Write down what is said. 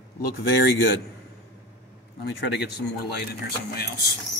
Look very good. Let me try to get some more light in here somewhere else.